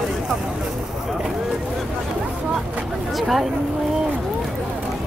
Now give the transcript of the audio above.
近いね。